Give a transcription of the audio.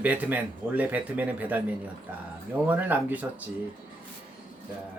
배트맨, 원래 배트맨은 배달맨이었다. 명언을 남기셨지. 자,